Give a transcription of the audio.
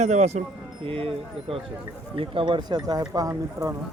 वासरू? हे एका वर्षाचं. एका वर्षाचा आहे. पहा मित्रांनो.